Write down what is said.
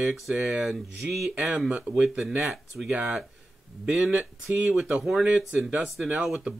And GM with the Nets. We got Ben T with the Hornets and Dustin L with the